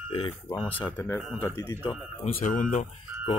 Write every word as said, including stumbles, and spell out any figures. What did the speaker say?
Eh, vamos a tener un ratitito, un segundo, con